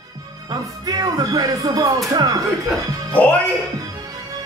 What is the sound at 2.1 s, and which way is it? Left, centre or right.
Speech, right.